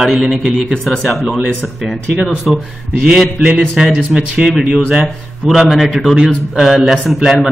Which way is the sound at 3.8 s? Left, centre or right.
Centre.